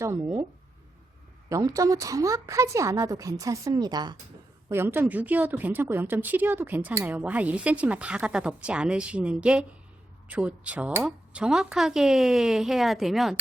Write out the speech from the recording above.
0.5 정확하지 않아도 괜찮습니다. 뭐 0.6이어도 괜찮고 0.7이어도 괜찮아요. 뭐 한 1cm만 다 갖다 덮지 않으시는 게 좋죠. 정확하게 해야 되면.